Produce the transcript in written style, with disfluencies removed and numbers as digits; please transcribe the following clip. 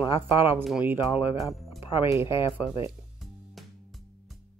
I thought I was going to eat all of it. I probably ate half of it.